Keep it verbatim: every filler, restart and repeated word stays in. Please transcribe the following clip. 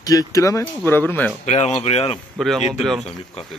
Ikkiga ikkilamang, bir birmi yo'q? Bir yarim, bir yarim. Bir yarim, bir yarim. So'm yupqa.